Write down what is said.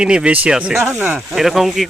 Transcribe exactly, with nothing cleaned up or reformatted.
বেশি আছে, না না। এরকম কি?